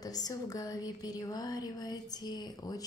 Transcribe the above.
Это все в голове перевариваете, очень.